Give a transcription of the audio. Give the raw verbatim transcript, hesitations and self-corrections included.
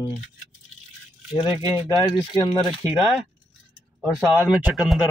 ये देखें गाइस, इसके अंदर खीरा है और साथ में चुकंदर।